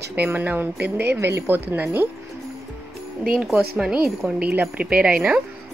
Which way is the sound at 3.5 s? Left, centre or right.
Centre.